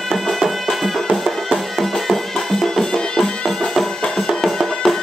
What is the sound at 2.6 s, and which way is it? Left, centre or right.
Music, centre.